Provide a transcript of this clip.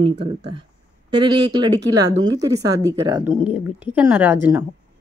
निकलता है। तेरे लिए एक लड़की ला दूंगी, तेरी शादी करा दूंगी अभी, ठीक है, नाराज ना हो।